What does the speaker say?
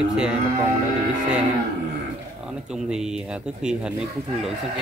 Xe bà con mình đã được xe ha. Đó, nói chung thì trước khi hình em cũng thương lượng sang.